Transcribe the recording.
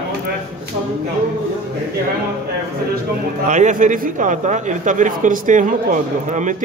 Aí é verificar, tá? Ele tá verificando se tem erro no código. Realmente.